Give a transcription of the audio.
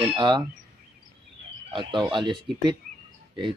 NA atau alias Ipit, yaitu.